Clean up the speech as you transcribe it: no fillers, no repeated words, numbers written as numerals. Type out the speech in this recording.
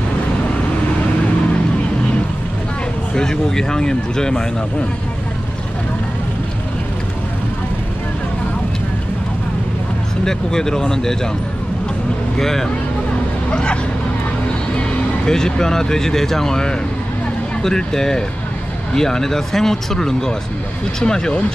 돼지고기 향이 무지하게 많이 나고 순댓국에 들어가는 내장, 이게 돼지뼈나 돼지 내장을 끓일 때 이 안에다 생후추를 넣은 것 같습니다. 후추 맛이 엄청.